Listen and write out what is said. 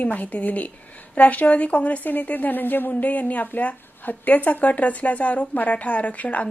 माहिती दिली. राष्ट्रवादी काँग्रेसचे नेते धनंजय मुंडे यांनी आपल्या हत्येचा कट रचल्याचा आरोप मराठा आरक्षण.